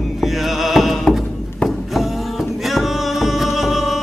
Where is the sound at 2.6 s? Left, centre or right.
Centre.